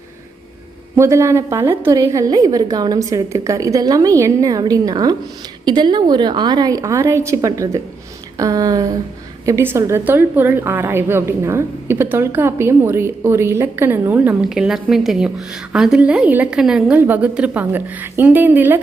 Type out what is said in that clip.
முதலான பல துறைகளில் இவர் கவனம் செலுத்தியிருக்கார். இதெல்லாமே என்ன அப்படின்னா, இதெல்லாம் ஒரு ஆராய்ச்சி பண்ணுறது. எப்படி சொல்கிறது, தொல்பொருள் ஆராய்வு அப்படின்னா, இப்போ தொல்காப்பியம் ஒரு இலக்கண நூல் நமக்கு எல்லாருக்குமே தெரியும். அதில் இலக்கணங்கள் வகுத்திருப்பாங்க. இந்த இந்த